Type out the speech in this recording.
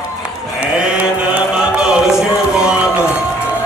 And Mambo, let's hear it for him.